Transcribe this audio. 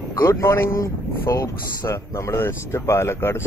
Good morning folks. നമ്മൾ just Palakkad.